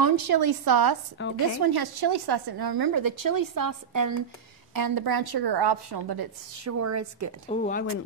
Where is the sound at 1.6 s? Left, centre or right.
Right.